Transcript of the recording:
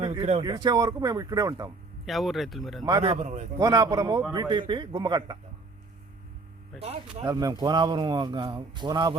ఇడిచే వరకు మేము ఇక్కడే ఉంటాం. యా ఊరు రైతులు మీరు? మాది కోనాపురము, బీటీపీ, గుమ్మగట్ట. సార్, మేము కోనాపురం.